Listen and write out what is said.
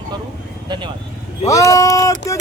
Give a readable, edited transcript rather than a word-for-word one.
करू. धन्यवाद. भारतीय.